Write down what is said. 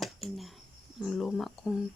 Ina. Ang luma kong.